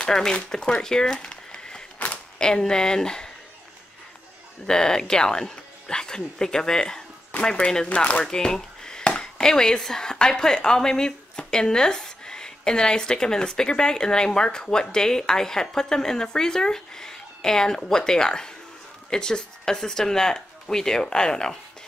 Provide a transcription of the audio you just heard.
Or I mean the quart here, and then the gallon. I couldn't think of it. My brain is not working. Anyways, I put all my meat in this, and then I stick them in this bigger bag, and then I mark what day I had put them in the freezer and what they are. It's just a system that we do. I don't know.